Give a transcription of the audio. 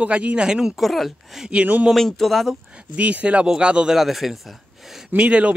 Gallinas en un corral. Y en un momento dado, dice el abogado de la defensa: mire lo